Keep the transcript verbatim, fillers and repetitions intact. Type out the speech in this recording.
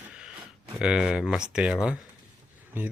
Е, мастила.